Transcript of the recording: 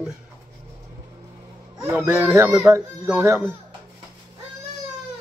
You gonna be able to help me, babe? You gonna help me?